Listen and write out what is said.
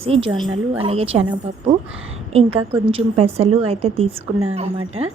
జొన్నలు అలాగే శనగపప్పు ఇంకా కొంచెం పెసలు అయితే తీసుకున్నాను అనమాట.